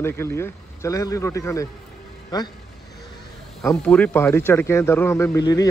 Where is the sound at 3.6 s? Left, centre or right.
Centre.